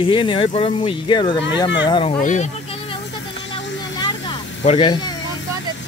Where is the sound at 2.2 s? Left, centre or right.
Left.